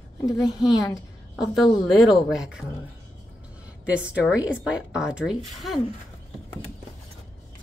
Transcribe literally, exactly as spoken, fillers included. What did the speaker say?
Into the hand of the little raccoon. This story is by Audrey Penn.